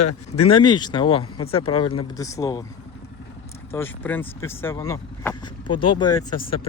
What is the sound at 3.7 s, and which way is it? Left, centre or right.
Speech, centre.